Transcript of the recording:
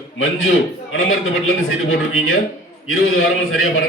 மஞ்சு பனமரத்துப்பட்டுல இருந்து சீட்டு போட்டிருக்கீங்க. 20 வாரமும் சரியா பணம்.